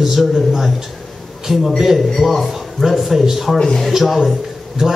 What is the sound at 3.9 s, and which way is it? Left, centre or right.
Speech, centre.